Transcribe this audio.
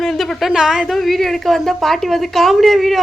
இருந்துவிட்டோம். நான் ஏதோ வீடியோ எடுக்க வந்தால் பாட்டி வந்து காமெடியாக வீடியோ.